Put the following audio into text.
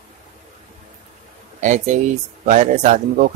HIV virus आदमी को।